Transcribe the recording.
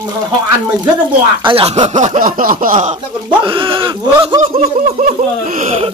Họ ăn mình rất là bò. Ai da. Nó còn bóp.